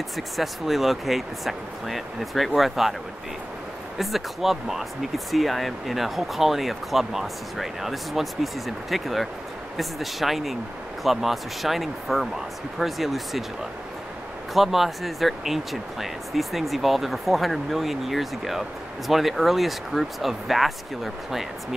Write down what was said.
Successfully locate the second plant, and it's right where I thought it would be. This is a club moss, and you can see I am in a whole colony of club mosses right now. This is one species in particular. This is the shining club moss, or shining fur moss, Huperzia lucidula. Club mosses, they're ancient plants. These things evolved over 400 million years ago as one of the earliest groups of vascular plants,